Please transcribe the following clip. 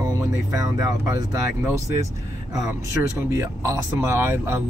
When they found out about his diagnosis. I'm sure it's going to be awesome. I